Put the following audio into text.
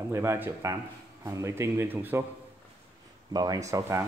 13,8 triệu, hàng mới tinh nguyên thùng xốp, bảo hành 6 tháng.